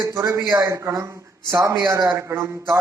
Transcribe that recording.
துறவியா இருக்கணும், சாமியாரா இருக்கணும்,